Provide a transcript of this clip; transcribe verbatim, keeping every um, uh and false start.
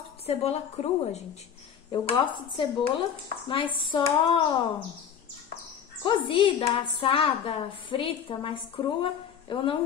De cebola crua, gente. Eu gosto de cebola, mas só cozida, assada, frita, mas crua, eu não.